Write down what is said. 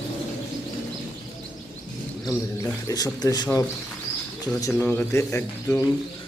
আলহামদুলিল্লাহ, এই সপ্তাহে সব চলেছে নওগাঁতে একদম।